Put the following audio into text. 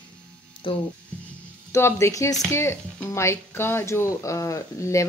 तो आप देखिए इसके माइक का जो लेवल।